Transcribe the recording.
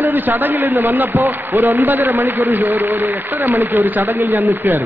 ഒരു ചടങ്ങിൽ നിന്ന് വന്നപ്പോ ഒരു 9:30 മണിക്ക് ഒരു 8:30 മണിക്ക് ഒരു ചടങ്ങിൽ ഞാൻ നിൽക്കുകയായിരുന്നു.